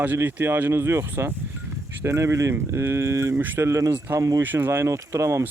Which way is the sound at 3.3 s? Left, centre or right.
Right.